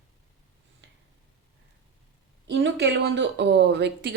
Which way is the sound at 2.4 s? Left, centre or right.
Right.